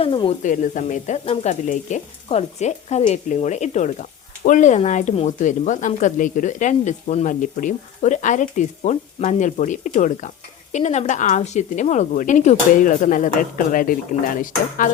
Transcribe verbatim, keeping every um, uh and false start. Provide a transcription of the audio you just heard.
ഒന്ന് മൂത്ത് വരുന്ന സമയത്ത് നമുക്കതിലേക്ക് കുറച്ച് കറിവേപ്പിലയും കൂടെ ഇട്ട് കൊടുക്കാം. ഉള്ളി നന്നായിട്ട് മൂത്ത് വരുമ്പോൾ നമുക്കതിലേക്കൊരു രണ്ട് സ്പൂൺ മല്ലിപ്പൊടിയും ഒരു അര ടീസ്പൂൺ മഞ്ഞൾപ്പൊടിയും ഇട്ട് കൊടുക്കാം. പിന്നെ നമ്മുടെ ആവശ്യത്തിന് മുളക് പൊടി. എനിക്ക് ഉപ്പേരികളൊക്കെ നല്ല റെഡ് കളറായിട്ട് ഇരിക്കുന്നതാണ് ഇഷ്ടം. അത്.